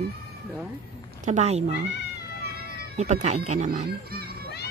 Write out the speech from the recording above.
Doon? Sa bahay mo? May pagkain ka naman?